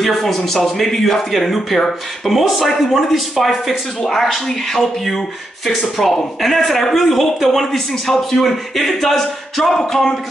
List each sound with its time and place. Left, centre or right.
0.0 s speech: centre
9.8 s speech: centre